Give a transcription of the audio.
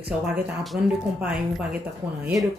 Sa ou pa gentan aprann de konpayi, ou pa gentan konn anyen de.